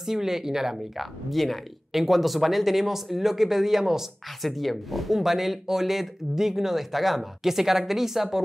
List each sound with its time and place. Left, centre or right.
0.0 s speech: centre
0.9 s speech: centre
4.4 s speech: centre